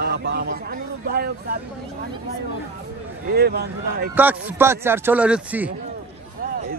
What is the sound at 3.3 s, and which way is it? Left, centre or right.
Speech, right.